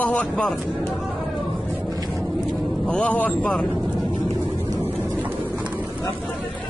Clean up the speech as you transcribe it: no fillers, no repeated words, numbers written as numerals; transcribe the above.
الله أكبر، الله أكبر.